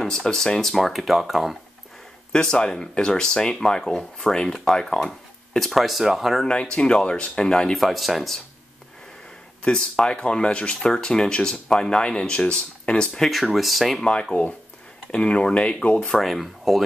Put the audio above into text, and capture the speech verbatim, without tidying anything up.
Of Saints Market dot com. This item is our Saint Michael framed icon. It's priced at a hundred nineteen dollars and ninety-five cents. This icon measures thirteen inches by nine inches and is pictured with Saint Michael in an ornate gold frame holding